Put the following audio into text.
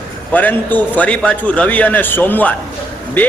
પરંતુ ફરી પાછું રવિ અને સોમવાર બે.